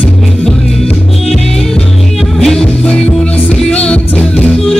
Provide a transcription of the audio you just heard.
Vem, e vem o não sei onde.